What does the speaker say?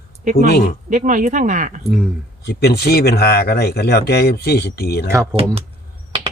เด็กน้อย ผู้หญิง เด็กน้อยอยู่ทางหน้า อืม สิเป็น4เป็น5ก็ได้ก็แล้วแต่ FC สิตีนะ ครับผม